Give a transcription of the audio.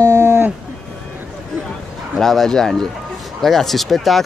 Brava Giangi. Ragazzi, spettacolo.